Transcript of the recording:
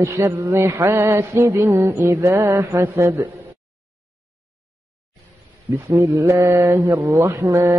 شر حاسد إذا حسد. بسم الله الرحمن.